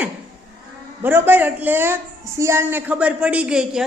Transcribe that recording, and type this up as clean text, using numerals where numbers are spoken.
બરોબર? એટલે શિયાળને ખબર પડી ગઈ કે.